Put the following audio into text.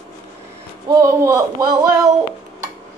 Wow.